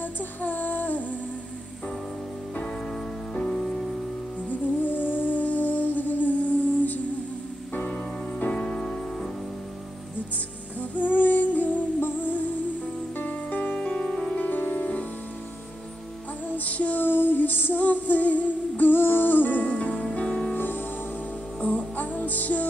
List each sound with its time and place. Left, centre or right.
0.0 s music: left
2.9 s music: centre
4.4 s music: left; by 9.3 s centre
10.8 s music: left
14.4 s music: left
16.4 s female singing: left
17.0 s music: left
20.5 s music: left
21.5 s music: left